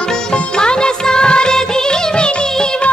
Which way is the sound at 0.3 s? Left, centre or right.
Left.